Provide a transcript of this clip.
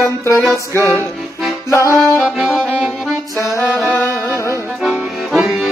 Ani trăiască, la mulți ani.